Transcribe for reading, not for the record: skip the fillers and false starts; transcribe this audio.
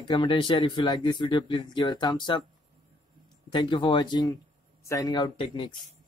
Comment and share. If you like this video, please give a thumbs up. Thank you for watching. Signing out, Technix.